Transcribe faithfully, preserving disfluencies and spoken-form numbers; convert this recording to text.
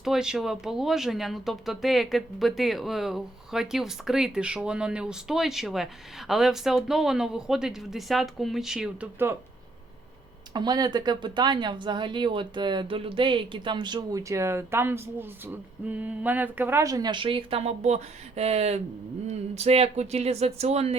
Устойчиве положення, ну, тобто те, яке би ти е, хотів скрити, що воно неустойчиве, але все одно воно виходить в десятку мечів. Тобто у мене таке питання взагалі от, е, до людей, які там живуть. Е, Там з- з- у мене таке враження, що їх там або е, м, це як утилізаційний.